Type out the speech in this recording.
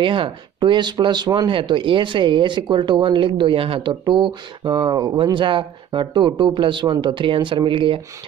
यहाँ 2s plus 1 है तो s है, s equal to 1 लिख दो यहाँ, तो 2 1 जा 2, 2 प्लस 1 तो 3 आंसर मिल गया।